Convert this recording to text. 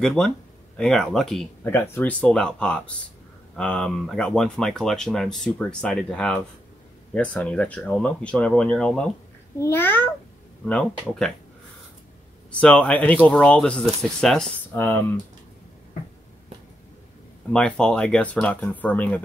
Good one. I think I got lucky. I got 3 sold out pops. I got one for my collection that I'm super excited to have. Yes, honey, that's your Elmo. You showing everyone your Elmo? No. No? Okay. So I think overall this is a success. My fault, I guess, for not confirming.